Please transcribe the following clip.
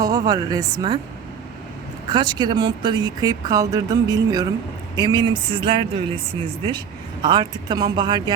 Hava var resmen. Kaç kere montları yıkayıp kaldırdım bilmiyorum. Eminim sizler de öylesinizdir. Artık tamam, bahar geldi.